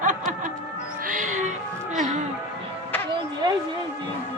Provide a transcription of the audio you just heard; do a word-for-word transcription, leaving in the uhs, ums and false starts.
এই যে, এই যে, এই যে, এই যে।